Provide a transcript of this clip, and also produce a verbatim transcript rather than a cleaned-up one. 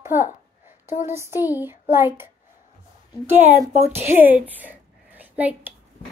But do you want to see like game for kids? Like.